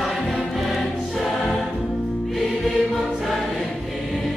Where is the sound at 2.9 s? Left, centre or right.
Centre.